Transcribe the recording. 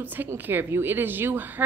Taking care of you. It is you